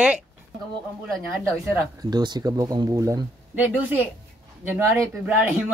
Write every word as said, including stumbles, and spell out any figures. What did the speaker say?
Kabuk ang bulan niya adlaw isa ra. dose ka buok ang bulan. Di dose. January, February,